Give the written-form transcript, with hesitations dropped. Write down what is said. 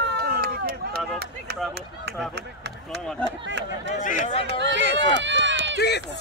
Travel, travel, travel. Come on.